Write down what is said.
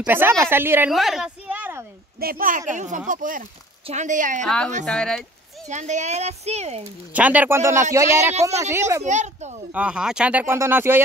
Empezaba a salir el mar. Así era, ve. De paja que un zampopo era. Chande ya era. Ah, era. Chande ya era así, ve. Chander cuando nació ya era como así, ve. Ajá, Chander cuando nació ya.